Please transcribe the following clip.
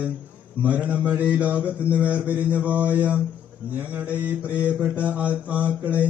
മരണം വഴി ലോകത്തുനിന്ന് വേർപിരിഞ്ഞു പോയ ഞങ്ങളുടെ ഈ പ്രിയപ്പെട്ട ആത്മാക്കളെ.